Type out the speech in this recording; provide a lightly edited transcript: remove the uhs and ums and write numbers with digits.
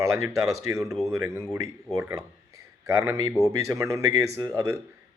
വളഞ്ഞിട്ട് അറസ്റ്റ് ചെയ്തുകൊണ്ട് പോകുന്ന രംഗം കൂടി ഓർക്കണം. കാരണം ഈ ബോബി ചെമ്മണ്ണൂരിന്റെ കേസ് അത്